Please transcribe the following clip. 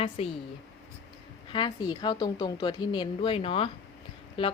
54 54 เข้าตรงๆตัวที่เน้นด้วยเนาะ แล้ว